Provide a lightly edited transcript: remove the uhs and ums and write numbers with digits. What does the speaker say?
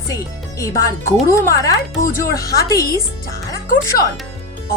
এবার গরুমারার পুজোর হাতি স্টার আকর্ষণ।